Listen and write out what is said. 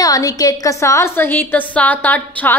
अनिकेत कसार सहित 7-8 छात्र।